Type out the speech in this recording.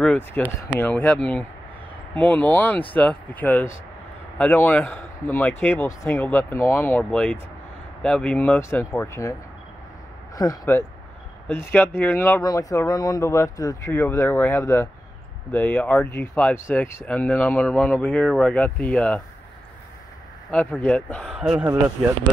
Roots, because, you know, we haven't been mowing the lawn and stuff because I don't want my cables tangled up in the lawnmower blades. That would be most unfortunate. But I just got here, and then I'll run, like I said, I'll run one to the left of the tree over there where I have the RG56, and then I'm gonna run over here where I got the I forget, I don't have it up yet, but.